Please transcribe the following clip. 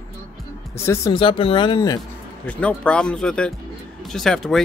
The system's up and running. There's no problems with it. Just have to wait.